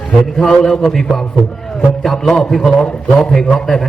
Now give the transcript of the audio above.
เห็นเขาแล้วก็มีความสุขผมจำรอบที่เขาร้องเพลงร็อกได้ไหม